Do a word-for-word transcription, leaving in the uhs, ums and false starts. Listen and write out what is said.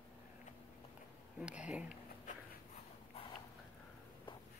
Okay.